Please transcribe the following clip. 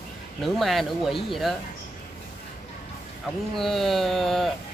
Nửa ma nửa quỷ gì đó. Ổng.